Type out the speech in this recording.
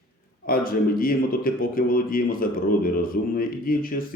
Адже ми діємо доти, поки володіємо за природою розумною і діючою.